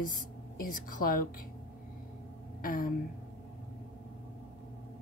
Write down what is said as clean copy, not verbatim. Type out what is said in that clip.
His cloak.